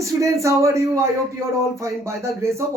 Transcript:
Students, how are you? I hope you are all fine by the grace of